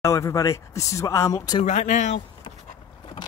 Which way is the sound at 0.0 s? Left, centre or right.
Left.